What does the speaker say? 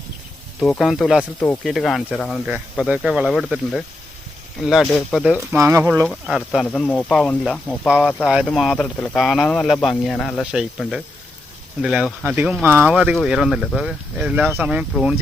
തൂക്കം തുലാസിൽ തൂക്കിയിട്ട് കാണിച്ചു തരാം. അപ്പോൾ ഇതൊക്കെ വിളവെടുത്തിട്ടുണ്ട്. നല്ല അടി. ഇപ്പോൾ ഇത് മാങ്ങ ഫുള്ള് അടുത്താണ്. ഇത് മൂപ്പാവണില്ല, മൂപ്പാവാത്ത ആയത് മാത്രം എടുത്തില്ല. കാണാൻ നല്ല ഭംഗിയാണ്, നല്ല ഷേപ്പുണ്ട്. ഉണ്ടല്ലേ? അധികം മാവ് അധികം ഉയരൊന്നുമില്ല. അപ്പോൾ എല്ലാ സമയം പ്രൂൺ.